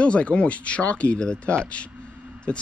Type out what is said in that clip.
Feels like almost chalky to the touch. It's